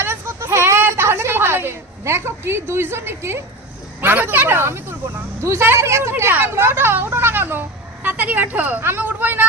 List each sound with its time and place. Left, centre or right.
0.0 s a sound: right
4.0 s a woman's voice: right
8.0 s a woman's voice: right
8.8 s a woman's voice: right